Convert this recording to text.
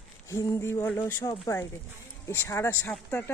হিন্দি বলো, সব বাইরে। এই সারা সপ্তাহটা।